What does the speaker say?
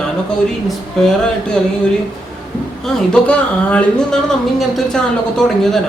ഞാനൊക്കെ ഒരു ഇൻസ്പയർ ആയിട്ട് അല്ലെങ്കിൽ ഒരു ഇതൊക്കെ ആളിൽ നിന്നാണ് നമ്മൾ ഇങ്ങനത്തെ ഒരു ചാനലൊക്കെ തുടങ്ങിയത് തന്നെ.